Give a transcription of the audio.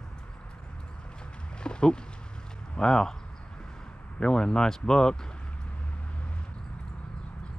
Oh, wow. There went a nice buck.